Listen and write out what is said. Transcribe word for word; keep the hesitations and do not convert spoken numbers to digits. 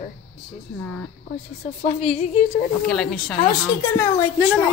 She's not. Oh, she's so fluffy. She keeps running. Okay, let me show you How's she gonna like? No, no, no.